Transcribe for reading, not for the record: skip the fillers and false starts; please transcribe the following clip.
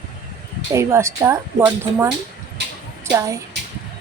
এই বাসটা বর্ধমান যায়।